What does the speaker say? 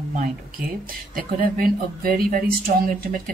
Mind, okay? There could have been a very, very strong intimate